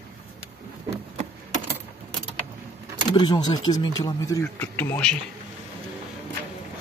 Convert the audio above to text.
118 ming kilometr yurib turibdi mashina.